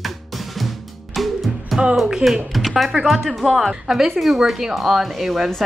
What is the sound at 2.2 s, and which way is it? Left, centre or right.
Speech, right.